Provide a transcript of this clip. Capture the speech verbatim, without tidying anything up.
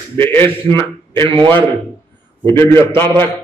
باسم المورث، وده بيضطرك.